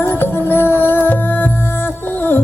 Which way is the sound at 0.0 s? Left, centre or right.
Left.